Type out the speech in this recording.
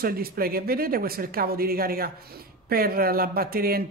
Questo è il display che vedete, questo è il cavo di ricarica per la batteria.